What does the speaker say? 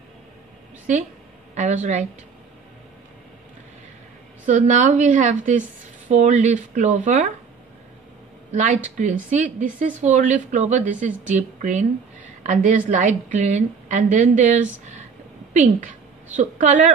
See, I was right. So now we have this four-leaf clover, light green. See, this is four-leaf clover, this is deep green, and there's light green, and then there's pink. So color.